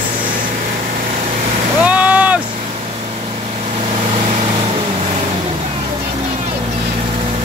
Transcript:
Terus.